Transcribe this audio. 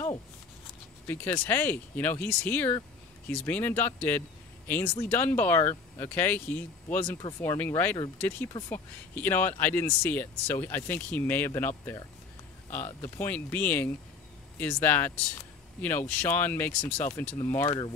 Because, hey, you know, he's here. He's being inducted. Aynsley Dunbar, okay, he wasn't performing, right? Or did he perform? You know what? I didn't see it, so I think he may have been up there. The point being is that, you know, Shawn makes himself into the martyr.